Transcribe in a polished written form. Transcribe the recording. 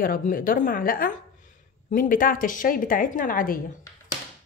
بمقدار معلقه من بتاعه الشاي بتاعتنا العادية.